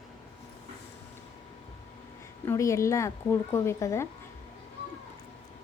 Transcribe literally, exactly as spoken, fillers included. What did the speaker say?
ನೋಡಿ, ಎಲ್ಲ ಕೂಡ್ಕೋಬೇಕದ.